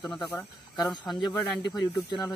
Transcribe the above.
সচেতনতা করা। কারণ সঞ্জয় 94 ইউটিউব চ্যানেল।